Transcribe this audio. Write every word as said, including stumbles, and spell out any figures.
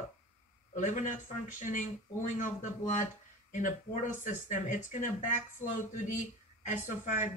Liver not functioning, pulling of the blood in a portal system, it's gonna backflow to the esophagus.